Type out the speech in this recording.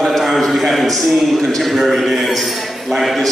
Of times we haven't seen contemporary dance like this.